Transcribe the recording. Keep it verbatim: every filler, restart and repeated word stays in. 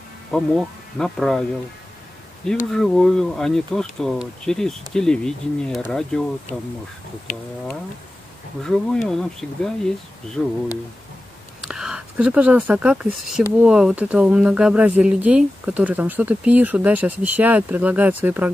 Помог, направил. И вживую, а не то, что через телевидение, радио, там что-то. А вживую оно всегда есть вживую. Скажи, пожалуйста, а как из всего вот этого многообразия людей, которые там что-то пишут, да, сейчас вещают, предлагают свои программы,